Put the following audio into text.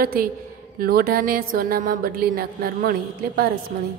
લોઢાને સોનામાં બદલી નાખનાર મણી એટલે પારસમણી.